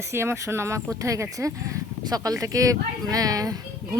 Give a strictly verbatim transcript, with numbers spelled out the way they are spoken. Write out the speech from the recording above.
আমার সোনামা কোথায় গেছে? সকাল থেকে মানে ঘুম।